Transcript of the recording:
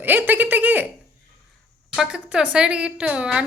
ಏ, ತೆಗಿ ತೆಗಿ, ಪಕ್ಕಕ್ಕೆ ಸೈಡಿಗೆ ಇಟ್ಟು. ಆನ್.